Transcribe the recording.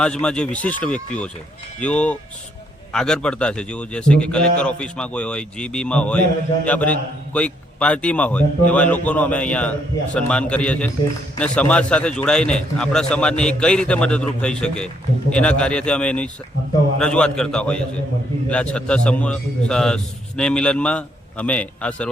સમાજમાં જે વિશિષ્ટ વ્યક્તિઓ છે, જેઓ આગળ પડતા છે, જેઓ જૈસે કે કલેક્ટર ઓફિસમાં કોઈ હોય, જીબીમાં હોય યા પછી કોઈ પાર્ટીમાં હોય, એવા લોકોનું અમે અહીંયા સન્માન કરીએ છીએ અને સમાજ સાથે જોડાઈને આપણા સમાજને એ કઈ રીતે મદદરૂપ થઈ શકે એના કાર્યથી અમે એની રજૂઆત કરતા હોઈએ છીએ. એટલે આ છઠ્ઠા સમૂહ સ્નેહ મિલનમાં અમે આ સર્વ.